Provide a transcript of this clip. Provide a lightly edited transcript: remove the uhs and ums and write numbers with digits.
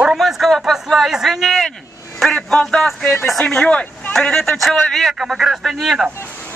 У румынского посла извинений перед молдавской этой семьей, перед этим человеком и гражданином.